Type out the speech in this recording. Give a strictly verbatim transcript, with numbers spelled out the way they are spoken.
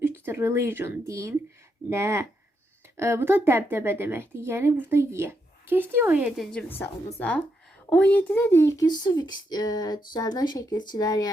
Üçdür religion, din, nə. E, bu da dəbdəbə deməkdir. Yəni burada Y. Keçdik on yeddinci misalımıza. on yeddidə deyir ki, sufiks e, düzəldən şəkilçilər, yəni.